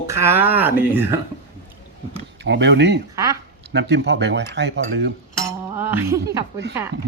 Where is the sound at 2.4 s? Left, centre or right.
Right.